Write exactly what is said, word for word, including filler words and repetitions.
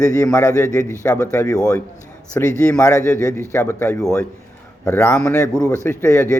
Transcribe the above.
મહારાજે જે દિશા બતાવી હોય, શ્રીજી મહારાજે જે દિશા બતાવી હોય, રામને ગુરુ વશિષ્ઠએ જે.